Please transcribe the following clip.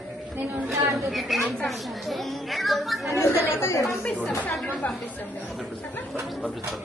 నేను ఉంటా అంటుంది పేరెంట్స్. పంపిస్తాం, సాటర్డే పంపిస్తాం. పంపిస్తాం.